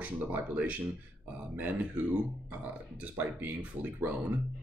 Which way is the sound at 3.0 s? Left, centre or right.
Right.